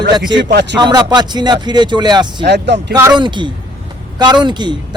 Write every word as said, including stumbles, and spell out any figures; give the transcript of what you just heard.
যাচ্ছে, কিছুই পাচ্ছি না। আমরা পাচ্ছি না, ফিরে চলে আসছি। একদম ঠিক। কারণ কি? কারণ কি?